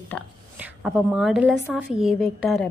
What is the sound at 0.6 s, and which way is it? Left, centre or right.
A woman's voice, centre.